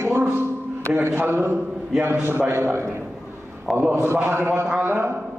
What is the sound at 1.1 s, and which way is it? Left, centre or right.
A man's voice, right.